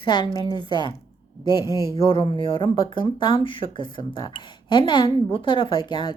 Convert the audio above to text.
Yükselmenize de yorumluyorum. Bakın tam şu kısımda. Hemen bu tarafa geldim.